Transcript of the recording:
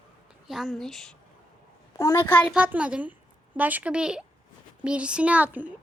Yanlış. Ona kalp atmadım. Başka birisine.